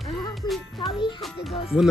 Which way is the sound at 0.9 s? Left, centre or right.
Centre.